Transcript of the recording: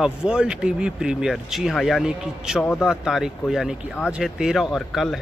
World TV premiere. जी हाँ, यानी कि 14 तारीख को, यानी कि आज है 13 और कल।